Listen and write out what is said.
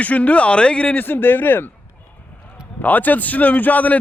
Düşündü. Araya giren isim Devrim. Taç atışıyla mücadele.